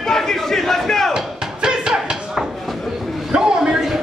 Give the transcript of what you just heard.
Fucking shit, let's go! 10 seconds. Come on, Miri.